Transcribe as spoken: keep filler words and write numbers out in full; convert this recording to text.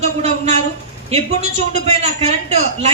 కూడా ఉన్నారు. ఎప్పటి నుంచి ఉండిపోయిన కరెంటు.